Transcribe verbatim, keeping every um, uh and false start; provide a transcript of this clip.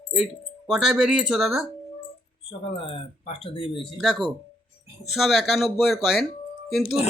এই কটায় বেরিয়েছো দাদা? সকাল আহ, পাঁচটার দিকে বেরিয়েছি। দেখো, সব একানব্বইয়ের কয়েন কিন্তু।